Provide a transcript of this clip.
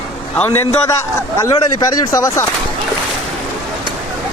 ಅವ್ನು ನೆಂದೋದ. ಅಲ್ಲಿ ನೋಡಲ್ಲಿ ಪ್ಯಾರಾಚೂಟ್ ಸವಸ.